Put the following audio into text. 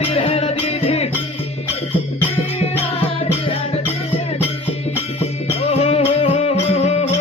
ओ हो हो हो।